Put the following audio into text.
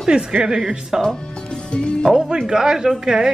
Be scared of yourself. Oh my gosh, okay.